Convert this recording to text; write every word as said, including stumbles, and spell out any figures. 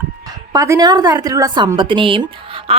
പതിനാറ് തരത്തിലുള്ള സമ്പത്തിനെയും.